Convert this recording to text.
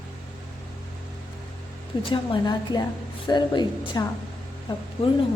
तुझ्या मनातल्या सर्व इच्छा त्या पूर्ण.